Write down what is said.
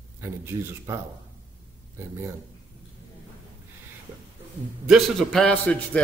And in Jesus' power. Amen. This is a passage that